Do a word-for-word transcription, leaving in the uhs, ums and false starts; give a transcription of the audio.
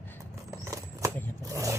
Kanya.